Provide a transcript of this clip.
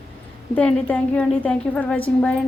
అంతే అండి. Thank you అండి. Thank you for watching. Bye.